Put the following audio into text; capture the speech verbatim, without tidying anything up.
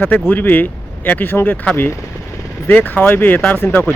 সাথে ঘুরবে, একই সঙ্গে খাবে, যে খাওয়াইবে তার চিন্তা।